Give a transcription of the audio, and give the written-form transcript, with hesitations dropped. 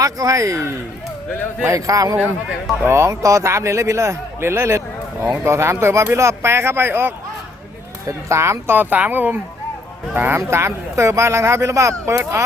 ปักก็ให้ ไม่ข้ามครับผม2-3เล่นเลยพี่เลยเล่นเลยเล่น2-3เติมมาพี่รอบแปรครับไปออก เป็น3-3ครับผม3-3เติมมาหลังเท้าพี่ละบ้าเปิด